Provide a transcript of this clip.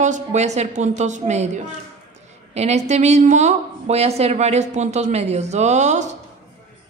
Voy a hacer puntos medios. En este mismo voy a hacer varios puntos medios. 2,